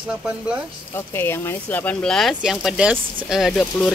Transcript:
18. Oke, yang manis 18, yang pedas 20.000.